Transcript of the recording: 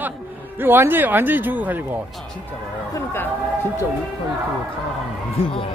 이거 완전히 완전히 죽어가지고 진짜로. 그러니까. 진짜 우파이트 타락하면 없는데.